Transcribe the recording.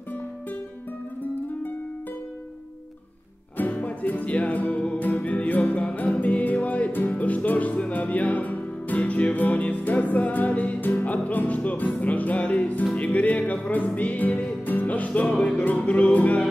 Ах, Матитьягу бен Йоханан милой, ну что ж сыновьям ничего не сказали о том, чтоб сражались и греков разбили, но чтобы друг друга.